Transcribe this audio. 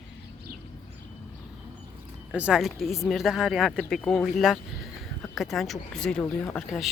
Özellikle İzmir'de her yerde begonviller hakikaten çok güzel oluyor arkadaşlar.